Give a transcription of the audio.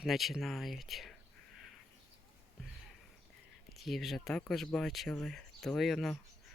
Починають. Ті вже також бачили, той воно.